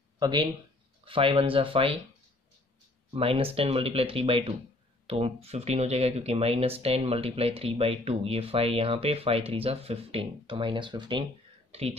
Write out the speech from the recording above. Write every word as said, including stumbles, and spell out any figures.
Again five one ज़ा five minus ten multiply three by two तो fifteen हो जाएगा, क्योंकि minus ten multiply three by two, ये फाइव यहाँ पे फाइव थ्री ज़ा फिफ्टीन, तो minus fifteen, three.